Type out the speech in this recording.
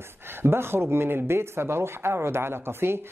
بخرج من البيت فبروح أقعد على كافيه.